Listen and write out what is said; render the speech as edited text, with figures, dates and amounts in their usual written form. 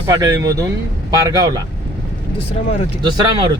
पाडळीमधून पारगावला दुसरा मारुती. दुसरा मारुती.